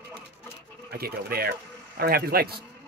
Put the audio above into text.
I can't get over there. I don't have his legs.